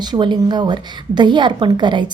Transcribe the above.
शिवलिंगावर दही अर्पण करायचं.